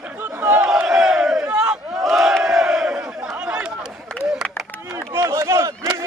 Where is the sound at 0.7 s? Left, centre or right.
Centre.